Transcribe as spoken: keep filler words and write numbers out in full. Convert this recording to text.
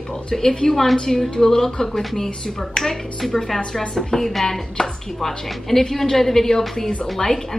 So if you want to do a little cook with me, super quick, super fast recipe, then just keep watching. And if you enjoy the video, please like and